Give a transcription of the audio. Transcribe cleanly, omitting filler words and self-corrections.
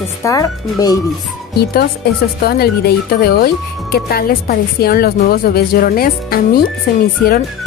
Star Babies. Eso es todo en el videito de hoy. ¿Qué tal les parecieron los nuevos bebés llorones? A mí se me hicieron